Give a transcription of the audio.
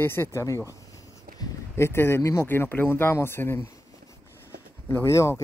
Es este, amigo. Este es del mismo que nos preguntábamos en los videos.